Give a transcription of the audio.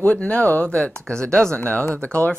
Wouldn't know that, because it doesn't know that the color